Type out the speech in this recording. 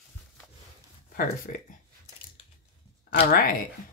Perfect. All right.